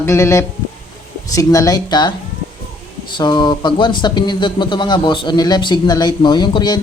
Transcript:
Magle-left signal light ka. So, pag once na pinindot mo to mga boss, on the left signal light mo, yung kuryente.